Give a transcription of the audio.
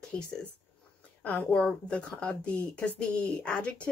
cases, or because the adjective.